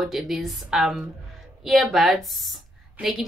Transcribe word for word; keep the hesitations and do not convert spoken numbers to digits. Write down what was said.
These um earbuds. Ne ke.